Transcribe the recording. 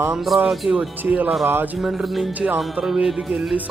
ఆంధ్రాకి వచ్చి ఇలా రాజమండ్రి నుంచి అంతర్వేదికి వెళ్ళి.